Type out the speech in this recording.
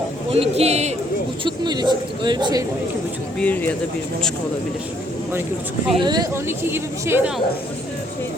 12 buçuk muydu çıktık? Öyle bir şeydi. 2,5, 1 ya da 1,5 olabilir. 12,5 değil. Evet, 12 gibi bir şeydi ama. 12 gibi bir şeydi.